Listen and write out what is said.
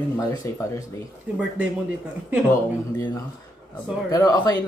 Mother's Day, Father's Day. Yung birthday mo dito. Oo, hindi na. Sorry. Pero okay.